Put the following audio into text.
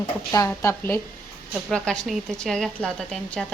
खूप तापले. तर प्रकाशने इथं चहा घेतला होता त्यांच्या.